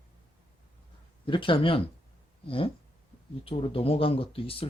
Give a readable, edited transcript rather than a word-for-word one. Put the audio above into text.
이렇게 하면, 예? 이쪽으로 넘어간 것도 있을.